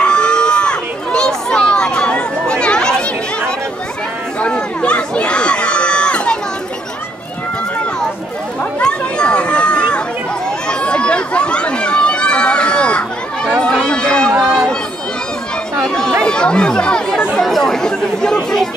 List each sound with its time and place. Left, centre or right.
0.0 s a sound: centre
4.4 s chatter: centre
8.7 s children playing: centre
10.7 s a sound: centre
13.8 s run: centre
15.8 s chatter: centre
17.4 s chatter: centre